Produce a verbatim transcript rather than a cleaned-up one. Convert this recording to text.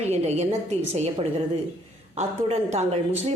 என்ற எண்ணத்தில் செய்யப்படுகிறது. அத்துடன் தாங்கள் முஸ்லிம்.